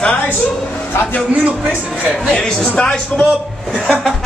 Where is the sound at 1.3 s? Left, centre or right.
Right.